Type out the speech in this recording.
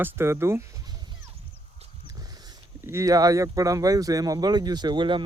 મસ્ત હતું. એ આ એક પડામાં વાયું છે, એમાં બળી ગયું છે. ઓલામાં.